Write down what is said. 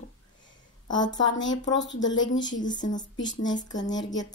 Това не е просто да легнеш и да се наспиш днеска енергията.